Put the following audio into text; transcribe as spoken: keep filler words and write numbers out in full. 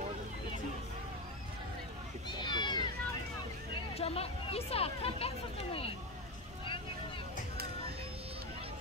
Drama, Isa, come back from the rain.